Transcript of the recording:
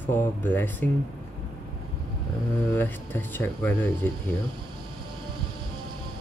For blessing, let's test check whether is it here.